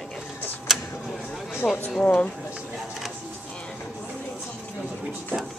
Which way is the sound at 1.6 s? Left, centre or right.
Centre.